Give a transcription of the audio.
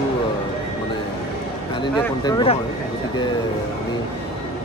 মানে PAN India content নহয়, গতিকে আমি।